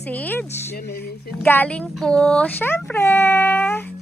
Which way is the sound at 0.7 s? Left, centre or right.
Left.